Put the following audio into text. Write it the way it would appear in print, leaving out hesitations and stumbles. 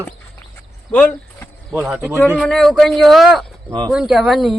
બોલ. બોલ, હાચું બોલ. ચોર મને એવું કઈ ગયો. હા. કોઈ કહેવા નહીં.